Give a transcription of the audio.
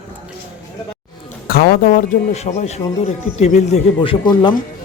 খাওয়া দাওয়ার জন্য সবাই সুন্দর একটি টেবিল দেখে বসে পড়লাম।